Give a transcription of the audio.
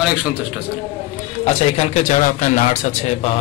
অনেক সন্তুষ্ট স্যার। আচ্ছা, এখানকার যারা আপনার নার্স আছে বা